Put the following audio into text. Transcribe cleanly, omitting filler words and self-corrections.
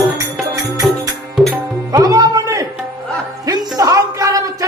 రామామణి, ఇంత అహంకారం.